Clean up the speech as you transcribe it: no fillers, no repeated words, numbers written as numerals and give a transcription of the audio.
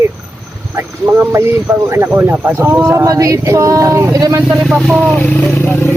Ay, mga maliit pa ang anak ko napasok ko sa Oh, maliit pa. elementary. Elementary pa po.